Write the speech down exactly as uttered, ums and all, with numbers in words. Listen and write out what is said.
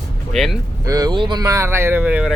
เห็น เอออู้มันมาอะไรอะไรอะไร